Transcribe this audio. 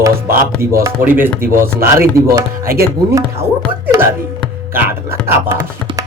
বাপ দিবস, পরিবেশ দিবস, নারী দিবস, আগে গুনি ঠাউর করতে লারি কাঠ না কাপাস।